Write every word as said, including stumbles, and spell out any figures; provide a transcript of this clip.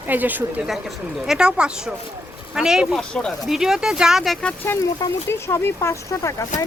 এই যে সুতি দেখেন, এটাও পাঁচশো। মানে এই পাঁচশো টাকা। ভিডিওতে যা দেখাচ্ছেন মোটামুটি সবই পাঁচশো টাকা, তাই?